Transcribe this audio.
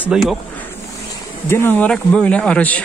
Da yok. Genel olarak böyle araç.